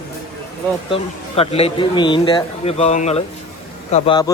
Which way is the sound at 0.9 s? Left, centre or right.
Centre.